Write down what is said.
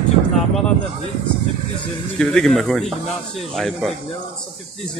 Équipe n Ɛmara Nabil, ça fait plaisir. Kif d gma-k win? D gma, c'est Allah ibarek. Ça fait plaisir.